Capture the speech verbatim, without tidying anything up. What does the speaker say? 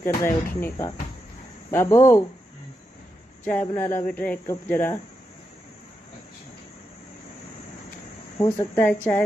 कर रहा है उठने का। बाबू चाय बना ला बेटा एक कप जरा। अच्छा। हो सकता है चाय।